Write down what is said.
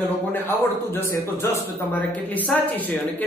લોકોને આવડતું જ હશે, તો જસ્ટ તમારે કેટલી સાચી છે અને